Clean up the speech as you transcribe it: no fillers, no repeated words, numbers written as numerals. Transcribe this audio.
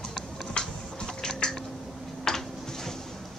(no speech)